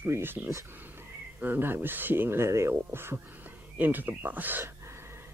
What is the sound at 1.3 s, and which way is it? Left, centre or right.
A man's voice, right.